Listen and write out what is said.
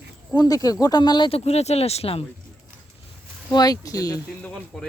কোন দিকে? গোটা মেলায় তো ঘুরে চলে আসলাম। কয় কি? তিন দোকান পরে।